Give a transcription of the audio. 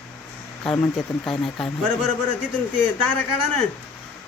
काय म्हणतात आणि काय नाही काय माहिती. बरं बरं बरं, तिथून ते दारा काढा ना.